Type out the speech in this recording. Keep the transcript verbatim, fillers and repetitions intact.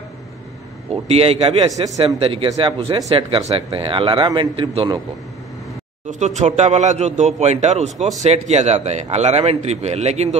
T I का भी ऐसे सेम तरीके से आप उसे सेट कर सकते हैं, alarm and trip दोनों को। दोस्तों छोटा वाला जो दो पॉइंटर उसको सेट किया जाता है alarm and trip है, लेकिन।